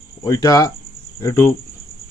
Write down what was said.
ওইটা একটু।